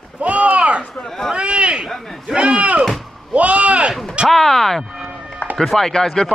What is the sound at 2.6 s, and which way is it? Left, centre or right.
Chop, right.